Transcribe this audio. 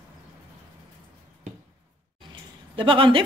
دابا غنضيف.